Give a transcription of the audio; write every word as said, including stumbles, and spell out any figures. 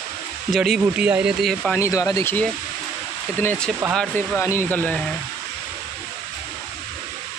जड़ी बूटी आई रहती है पानी द्वारा। देखिए कितने अच्छे पहाड़ से पानी निकल रहे हैं।